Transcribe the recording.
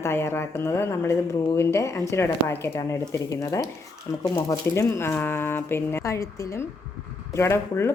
തയ്യാറാക്കുന്നത്. നമ്മളിത് ബ്രൂവിന്റെ 5 രൂപയുടെ പാക്കറ്റാണ് എടുത്തിരിക്കുന്നത്. നമുക്ക് മുഖത്തിലും പിന്നെ കഴുത്തിലും രൂപയുടെ ഫുള്ള്.